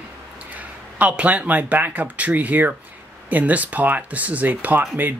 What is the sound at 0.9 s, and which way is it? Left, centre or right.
Speech, centre.